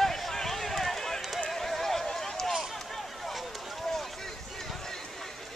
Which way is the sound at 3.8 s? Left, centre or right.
Centre.